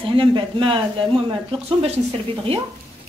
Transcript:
هنا من بعد ما المهم طلقتهم باش نسربي دغيا.